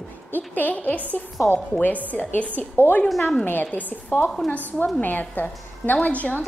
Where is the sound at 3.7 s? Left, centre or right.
Left.